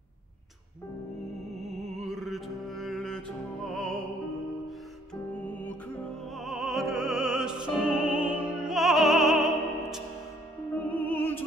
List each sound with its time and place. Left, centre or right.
1.5 s music: right
2.0 s music: centre
6.3 s music: centre